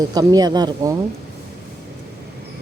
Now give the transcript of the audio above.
கம்மியாக தான் இருக்கும்.